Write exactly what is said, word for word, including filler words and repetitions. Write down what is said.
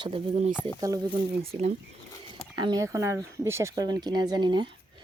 সাদা বেগুন হয়েছে, কালো বেগুন বুনছিলাম আমি। এখন আর বিশ্বাস করবেন কিনা জানি না।